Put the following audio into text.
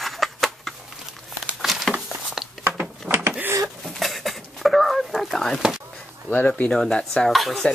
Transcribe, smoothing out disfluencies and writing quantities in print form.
Put her arm back on. Let it be known that Sarah 4.